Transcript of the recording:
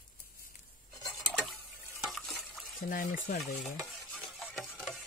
ಚೆನ್ನಾಗಿ ಮಿಕ್ಸ್ ಮಾಡಬೇಕು.